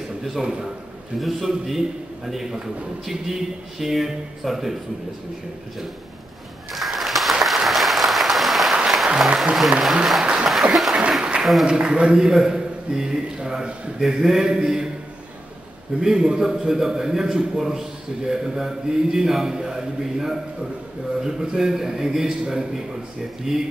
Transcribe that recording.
བསམ། འདི་སོང་ཙང་དོན་ཚན་གསུམ་འདི་ཨ་ནི་ཁ་སང་གཅིག་སྒྲིལ། ཤེས་ཡོན། གསར་གཏོད་གསུམ་རེད་ཟེར་ཞུ་ཡིན། ཐུགས་རྗེ་གནང་། ཐུགས་རྗེ་གནང་། ད་ང་ཚོ་དྲི་བ་གཉིས་པ་དེ་སྡེ་ཚན་དེ་བོད་མིའི་ངོ་ཚབ་མཚོན་ཐབས་དང་མཉམ་ཞུགས་སྐོར་ཟེར་བྱས། ད་ལྟ་འདི་དབྱིན་ཇིའི་ནང་ལ་ཡ་ཡིན་པ་ཡིན་ན། Represent and Engage Tibetan People ཟེར་དེའི།